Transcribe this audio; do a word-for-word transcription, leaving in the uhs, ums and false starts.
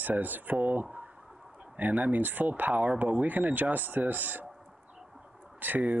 Says full, and that means full power, but we can adjust this to